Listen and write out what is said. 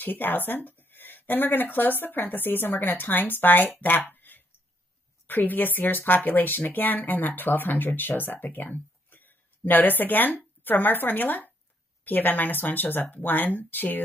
2,000. Then we're going to close the parentheses and we're going to times by that previous year's population again, and that 1,200 shows up again. Notice again from our formula, P of n minus 1 shows up 1, 2,